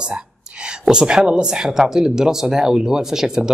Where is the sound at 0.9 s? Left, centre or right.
Centre.